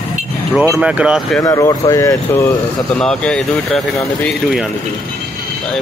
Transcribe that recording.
روڈ میں کراس کریندا، روڈ تھوڑا جیہا اتھوں خطرناک ہے، ادھروں وی ٹریفک آندی پئی، ادھروں وی آندی پئی۔ تاں اے۔